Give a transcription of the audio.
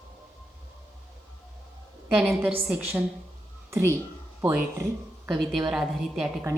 त्यानंतर section 3, poetry, कवितेवर आधारित या ठिकाणी.